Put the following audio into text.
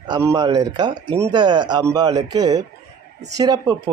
அம்பாள் இருக்கா. இந்த அம்பாளுக்கு சிறப்பு.